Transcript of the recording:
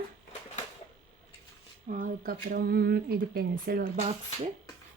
அதுக்கப்புறம் இது பென்சில் ஒரு பாக்ஸு.